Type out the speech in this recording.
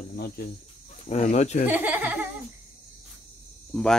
Buenas noches. Buenas noches. Bye.